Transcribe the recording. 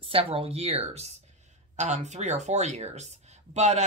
several years, 3 or 4 years. But